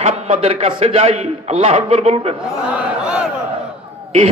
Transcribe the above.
মুহাম্মদের কাছে যাই। আল্লাহু আকবার বলবেন।